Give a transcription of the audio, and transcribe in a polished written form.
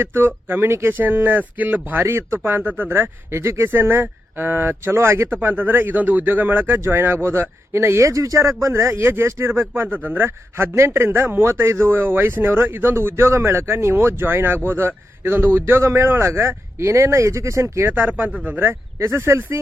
ಇತ್ತು, communication skill ಭಾರಿ ಇತ್ತಪ್ಪ ಅಂತಂತಂದ್ರೆ, ಎಜುಕೇಶನ್ ಚಲೋ ಆಗಿತ್ತಪ್ಪ ಅಂತಂದ್ರೆ ಇದೊಂದು ಉದ್ಯೋಗ ಮೇಳಕ್ಕೆ ಜಾಯ್ನ್ ಆಗ್ಬೋದು. ಇನ್ನು ಏಜ್ ವಿಚಾರಕ್ಕೆ ಬಂದ್ರೆ, ಏಜ್ ಎಷ್ಟು ಇರ್ಬೇಕಪ್ಪ ಅಂತಂದ್ರೆ 18ರಿಂದ 35 ವಯಸ್ಸಿನವರು ಇದೊಂದು ಉದ್ಯೋಗ ಮೇಳಕ್ಕೆ ನೀವು ಜಾಯಿನ್ ಆಗ್ಬೋದು. ಇದೊಂದು ಉದ್ಯೋಗ ಮೇಳ ಒಳಗೆ ಏನೇನ ಎಜುಕೇಶನ್ ಕೇಳ್ತಾರಪ್ಪ ಅಂತಂದ್ರೆ SSLC.